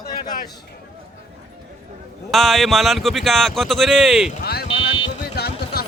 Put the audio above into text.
এই Malan copy কত করে?